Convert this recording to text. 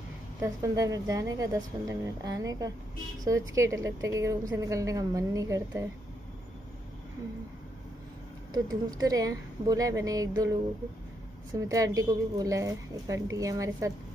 10-15 minute जाने का, 10-15 minute आने का, सोच के डर लगता है कि रूम से निकलने का मन नहीं करता है। तो ढूंढ तो रहे हैं, बोला है मैंने एक दो लोगों को, सुमित्रा आंटी को भी बोला है, एक आंटी है हमारे साथ।